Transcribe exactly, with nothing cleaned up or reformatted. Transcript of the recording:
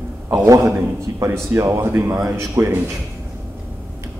A ordem que parecia a ordem mais coerente.